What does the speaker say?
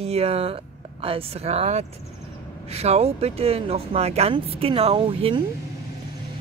Dir als Rat, schau bitte noch mal ganz genau hin.